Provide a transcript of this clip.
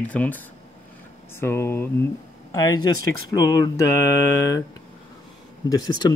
Zones. So I just explored the system.